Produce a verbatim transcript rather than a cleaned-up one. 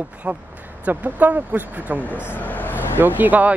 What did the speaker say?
밥 진짜 볶아 먹고 싶을 정도였어. 여기가.